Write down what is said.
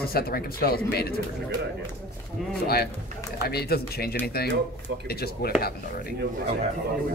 To set the rank up spell is mandatory. So I mean, it doesn't change anything. It just would have happened already. Okay.